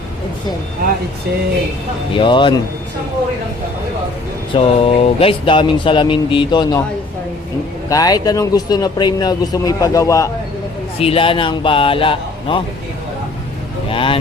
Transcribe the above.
Edsel. Ah, Edsel. Yon. So, guys, daming salamin dito, no? Kahit anong gusto na frame na gusto mo ipagawa, sila na ang bahala, no? Yan.